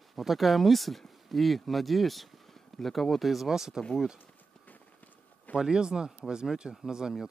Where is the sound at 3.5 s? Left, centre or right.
Centre.